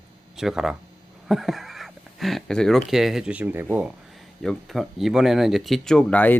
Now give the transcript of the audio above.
집에 가라. 그래서 이렇게 해주시면 되고, 이번에는 이제 뒤쪽 라인.